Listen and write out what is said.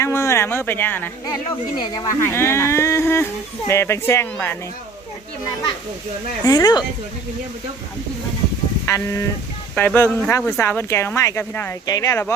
ยังมือน่ะ มือเป็นหยังอะนะ แล่นล้มกินเนี่ย จะว่าไห้เลยนะ แม่เป็นแซงบาดนี้ จิ้มนะป้า เฮ้ยลูก อันไปเบิ่งทางผู้สาวเพิ่นแกงหน่อไม้กันพี่น้อง แกงได้แล้วบ่